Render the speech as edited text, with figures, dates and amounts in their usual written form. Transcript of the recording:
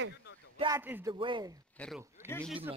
That is the way. Heru, can you be my